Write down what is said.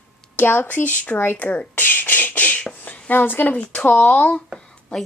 Galaxy Striker. Now it's going to be tall, like